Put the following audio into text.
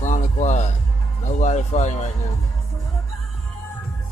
Finally quiet. Nobody fighting right now.